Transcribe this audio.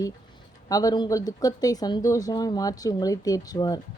அவர் உங்கள் துக்கத்தை சந்தோஷமாய் மாற்றி உங்களை தேற்றுவார்.